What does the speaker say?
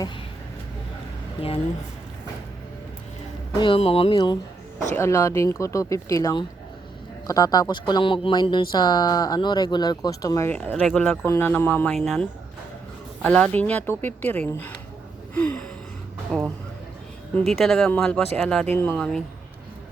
Yan. Ayun mga mi, oh. Si Aladdin ko 250 lang. Katatapos ko lang mag-mine dun sa ano, regular customer, regular ko na namamainan. Aladdin niya 250 rin. Oh. Hindi talaga mahal pa si Aladdin, mga mi.